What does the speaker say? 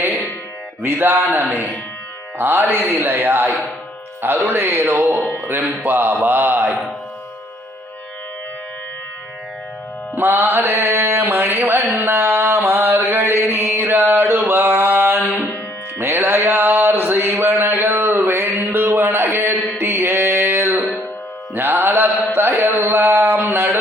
விதானமே ஆளிநிலையாய் அருளேலோ ரெம்பாவாய். மாலே மணிவண்ணா மார்கழி நீராடுவான் மேலையார் செய்வனகள் வேண்டுவன கேட்டியேல் ஞாலத்தையெல்லாம் நடு.